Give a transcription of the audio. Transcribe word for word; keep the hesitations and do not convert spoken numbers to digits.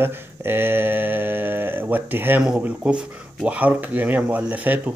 آه، واتهامه بالكفر وحرق جميع مؤلفاته.